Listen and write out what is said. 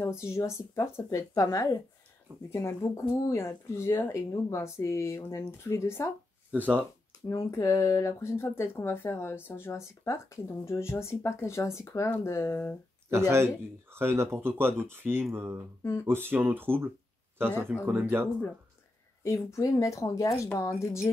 Aussi Jurassic Park, ça peut être pas mal. Vu qu'il y en a beaucoup, il y en a plusieurs, et nous, ben, on aime tous les deux ça. C'est ça. Donc la prochaine fois, peut-être qu'on va faire sur Jurassic Park. Donc de Jurassic Park à Jurassic World. Après, n'importe quoi, d'autres films, aussi en eau trouble. Ça, c'est un film qu'on aime bien. Trouble. Et vous pouvez mettre en gage, ben, des